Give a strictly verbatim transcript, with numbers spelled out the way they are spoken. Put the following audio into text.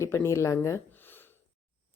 பண்ணிடலாங்க.